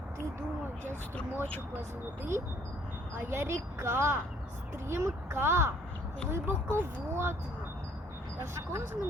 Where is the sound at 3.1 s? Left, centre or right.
Right.